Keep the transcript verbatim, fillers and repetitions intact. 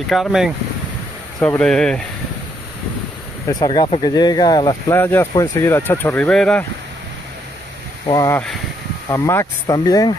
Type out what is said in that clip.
Carmen sobre el sargazo que llega a las playas. Pueden seguir a Chacho Rivera o a, a Max también.